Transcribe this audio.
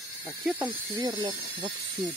А те там сверлят вовсю.